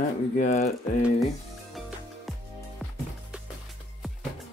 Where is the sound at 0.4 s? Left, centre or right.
Left.